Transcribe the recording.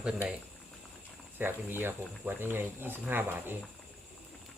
เพิ่นได้ แซ่บอีหลีครับผมขวดใหญ่ๆ25 บาทเอง